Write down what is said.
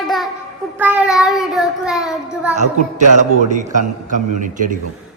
കുപ്പായുള്ള ആ വീഡിയോക്ക്. അത് കുട്ടികളെ ബോഡി കമ്മ്യൂണിറ്റി അടിക്കും.